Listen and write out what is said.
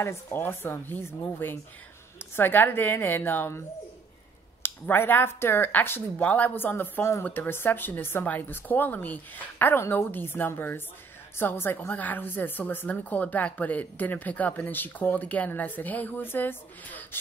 Is awesome. He's moving. So I got it in, and right after, actually while I was on the phone with the receptionist, somebody was calling me. I don't know these numbers. So I was like, oh my God, who's this? So let me call it back, but it didn't pick up. And then she called again, and I said, hey, who is this? She